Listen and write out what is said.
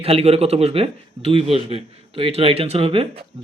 খালি ঘরে কত বসবে? 2 বসবে। তো এটা রাইট অ্যান্সার হবে।